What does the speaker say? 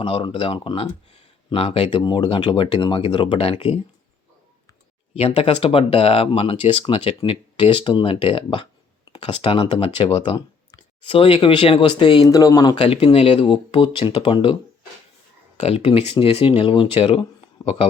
An hour ఉంటుంది అనుకున్నా. నాకైతే 3 గంటలు పట్టింది మాకు ఇది రుబ్బడానికి. ఎంత కష్టపడ్డా మనం చేసుకున్న చట్నీ టేస్ట్ ఉందంటే బా కష్టానంతా మర్చిపోతాం. సో ఇక విషయానికి వస్తే ఇందులో మనం కలిపిందే లేదు, ఉప్పు చింతపండు కలిపి మిక్సింగ్ చేసి నిల్వ ఉంచారు. ఒక